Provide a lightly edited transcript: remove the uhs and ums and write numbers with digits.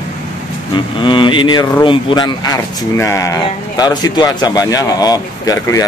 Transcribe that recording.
Ini rumpunan Arjuna. Ya, taruh situ aja mbaknya, oh, biar kelihatan.